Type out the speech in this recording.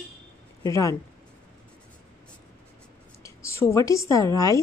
Run. So what is the rise?